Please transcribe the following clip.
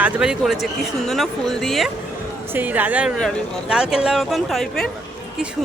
রাজবাড়ি করেছে, কি সুন্দর না ফুল দিয়ে, সেই রাজার লাল কেল্লার মতন টাইপের, কি।